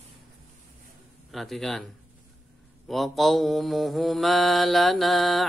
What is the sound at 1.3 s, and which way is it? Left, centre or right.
Mantra, centre.